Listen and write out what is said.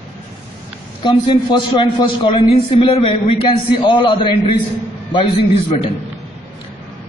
Comes in first row and first column. In similar way, we can see all other entries by using this button.